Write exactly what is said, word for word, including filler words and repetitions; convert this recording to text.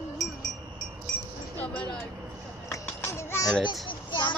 Kamera arkası. Hadi ben Evet. de.